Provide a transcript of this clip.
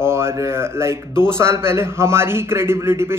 और लाइक 2 साल पहले हमारी ही क्रेडिबिलिटी पे।